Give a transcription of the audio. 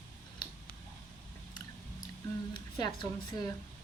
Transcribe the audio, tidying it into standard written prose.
แซ่บสมชื่อ